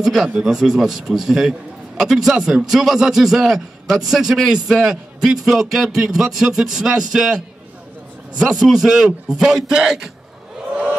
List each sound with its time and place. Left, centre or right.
0.0 s a man's voice: centre
8.4 s a man's voice: centre
10.7 s a sound: centre